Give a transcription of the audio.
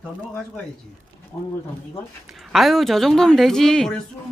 더 넣어가지고 가야지. 어느 걸 더 넣어, 이걸? 아유, 저 정도면 되지.